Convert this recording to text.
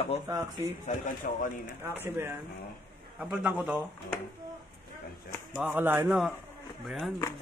Ako. Taxi. Sa alkansya ko kanina. Taxi ba yan? Oo. Kapalitan ko to. Oo. Alkansya. Baka kalahin na. Ba yan?